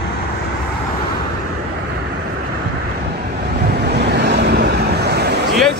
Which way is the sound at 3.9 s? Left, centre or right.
Right.